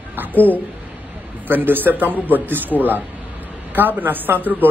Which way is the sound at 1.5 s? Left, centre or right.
Right.